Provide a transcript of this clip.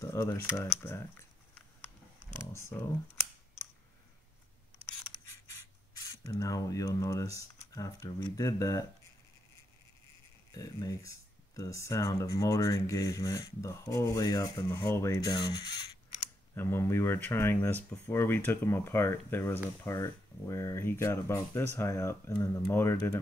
The other side back also. And now you'll notice after we did that, it makes the sound of motor engagement the whole way up and the whole way down. And when we were trying this before we took them apart, there was a part where he got about this high up and then the motor didn't